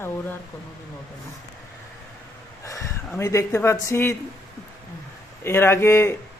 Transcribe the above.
ওর আর কোনোদিন হবে না। আমি দেখতে পাচ্ছি এর আগে।